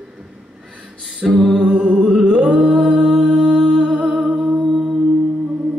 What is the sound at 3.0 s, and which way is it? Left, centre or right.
Music, right.